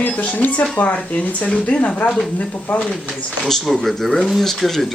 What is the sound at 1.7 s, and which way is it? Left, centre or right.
Speech, left.